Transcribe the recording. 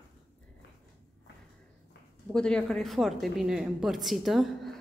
Bucătăria care e foarte bine împărțită.